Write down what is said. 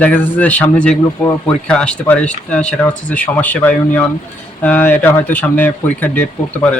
দেখা যাচ্ছে যে সামনে যেগুলো পরীক্ষা আসতে পারে সেটা হচ্ছে যে সমাজসেবা ইউনিয়ন, এটা হয়তো সামনে পরীক্ষার ডেট পড়তে পারে।